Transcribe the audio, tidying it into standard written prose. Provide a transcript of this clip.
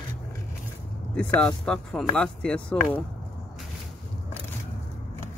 This our stock from last year, so.